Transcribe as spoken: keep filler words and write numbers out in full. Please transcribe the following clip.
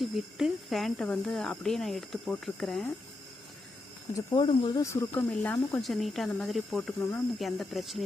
விட்டு ஃபேண்ட்டை வந்து அப்படியே நான் எடுத்து போட்டிருக்கிறேன். கொஞ்சம் போடும்போது சுருக்கம் இல்லாமல் கொஞ்சம் நீட்டாக அந்த மாதிரி போட்டுக்கணும்னா நமக்கு எந்த பிரச்சனையும்.